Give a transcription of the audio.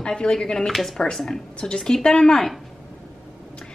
I feel like you're going to meet this person. So just keep that in mind.